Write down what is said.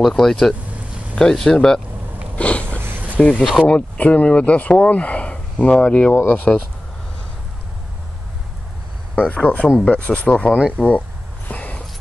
Look later. Okay, see you in a bit. Steve's just coming to me with this one. No idea what this is. It's got some bits of stuff on it, but